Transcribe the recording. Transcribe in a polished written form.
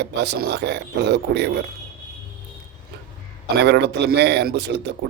பாசமாக பழகக்கூடியவர், அனைவரிடத்திலுமே அன்பு செலுத்தக்கூடிய.